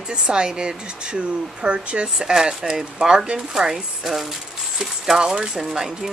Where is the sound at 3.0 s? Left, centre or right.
Right.